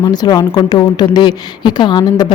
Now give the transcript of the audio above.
మనసులో అనుకుంటూ ఉంటుంది. ఇక ఆనంద.